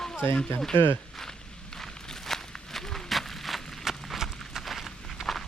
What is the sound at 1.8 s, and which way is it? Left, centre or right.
Walk, centre.